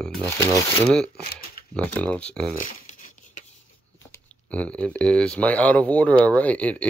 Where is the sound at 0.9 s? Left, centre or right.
Centre.